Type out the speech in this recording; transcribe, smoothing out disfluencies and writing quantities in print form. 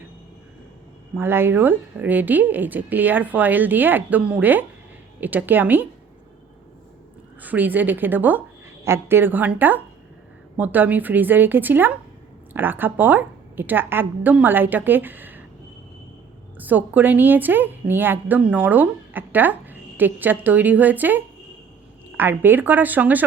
মালাই role ready. এই যে clear foil দিয়ে একদম মুড়ে এটাকে আমি ফ্রিজে রেখে দেবো। 1-1.5 ঘন্টা মতো আমি ফ্রিজে রেখেছিলাম। রাখা পর এটা একদম মালাইটাকে সোক করে নিয়েছে, নিয়ে একদম নরম একটা টেক্সচার তৈরি হয়েছে। আর বের করার সঙ্গে সঙ্গে।